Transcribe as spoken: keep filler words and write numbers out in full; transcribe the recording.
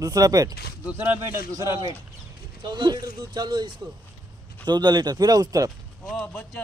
दूसरा पेट. दूसरा पेट है, दूसरा पेट. चौदह लीटर दूध चालू है इसको. चौदह लीटर. फिर उस तरफ. ओ बच्चा.